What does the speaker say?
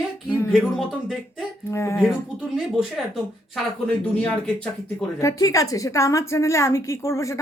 কি ভেরুর মতন দেখতে, ভেরু পুতুল নিয়ে বসে একদম সারাক্ষণ ওই দুনিয়ার কেচ্চা কীর্তি করে যাচ্ছে। ঠিক আছে, সেটা আমার চ্যানেলে আমি কি করবো সেটা।